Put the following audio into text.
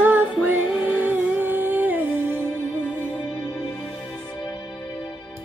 Love wins.